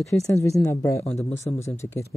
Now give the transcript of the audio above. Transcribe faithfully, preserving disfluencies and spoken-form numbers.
The Christians raising Abrai on the Muslim-Muslim ticket.